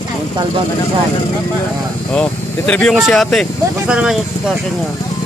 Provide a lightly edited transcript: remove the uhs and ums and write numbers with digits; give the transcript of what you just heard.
Montalban, Rizal. Oh, interview ko si ate. Kumusta naman yung sitwasyon niyo?